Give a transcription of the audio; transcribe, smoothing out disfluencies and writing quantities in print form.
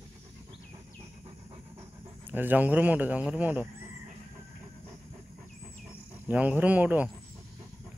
ଜଙ୍ଘରୁ ମୋଡ଼, ଜଙ୍ଘରୁ ମୋଡ଼, ଜଙ୍ଘରୁ ମୋଡ଼।